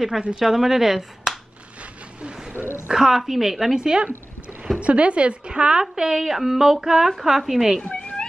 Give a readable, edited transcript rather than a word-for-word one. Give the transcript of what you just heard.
Preston, show them what it is. Coffee Mate. Let me see it. So this is Cafe Mocha Coffee Mate.